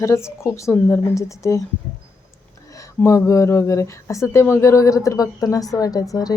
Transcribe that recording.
खरंच खूप सुंदर. म्हणजे तिथे मगर वगैरे असं, ते मगर वगैरे तर बघताना असं वाटायचं, अरे.